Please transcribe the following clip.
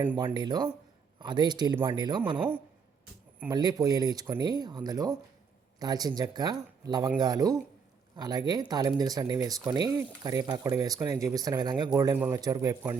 బాండీలో, అదే స్టీల్ బాండీలో మనం మళ్ళీ పొయ్యి వెలిగించుకొని అందులో దాల్చిన చెక్క, లవంగాలు, అలాగే తాలింపు దినుసులు అన్నీ వేసుకొని కరివేపాకు కూడా వేసుకొని నేను చూపిస్తున్న విధంగా గోల్డెన్ బ్రౌన్ వచ్చే వరకు వేపుకోండి.